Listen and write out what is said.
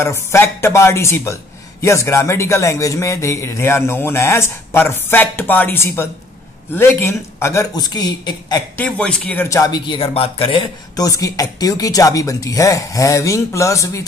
Perfect participle. Yes, grammatical language में they are known as perfect participle. लेकिन अगर उसकी एक एक्टिव वॉइस की अगर चाबी की अगर बात करें तो उसकी एक्टिव की चाबी बनती है हैविंग प्लस V3।